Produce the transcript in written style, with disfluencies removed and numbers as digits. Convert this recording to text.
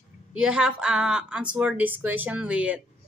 You have answered this question with.